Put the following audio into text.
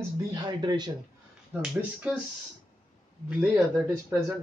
Dehydration. The viscous layer that is present